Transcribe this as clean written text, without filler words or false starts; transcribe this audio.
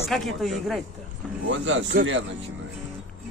Как это играть-то? Вот да, с ля начинает.